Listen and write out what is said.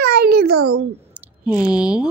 হ্যাঁ।